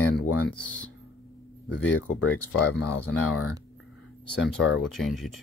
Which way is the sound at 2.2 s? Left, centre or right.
Left.